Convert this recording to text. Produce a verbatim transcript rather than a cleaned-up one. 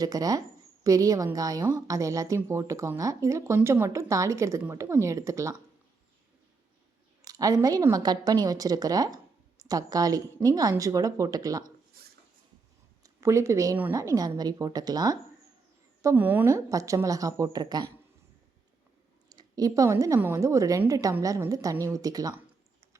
இருக்கிற பெரிய வெங்காயம் அதை எல்லாத்தையும் போட்டுக்கோங்க. இதில் கொஞ்சம் மட்டும் தாளிக்கிறதுக்கு மட்டும் கொஞ்சம் எடுத்துக்கலாம். அது மாதிரி நம்ம கட் பண்ணி வச்சுருக்கிற தக்காளி நீங்கள் அஞ்சு கூட போட்டுக்கலாம். புளிப்பு வேணும்னா நீங்கள் அது மாதிரி போட்டுக்கலாம். இப்போ மூணு பச்சை மிளகாய் போட்டிருக்கேன். இப்போ வந்து நம்ம வந்து ஒரு ரெண்டு டம்ளர் வந்து தண்ணி ஊற்றிக்கலாம்.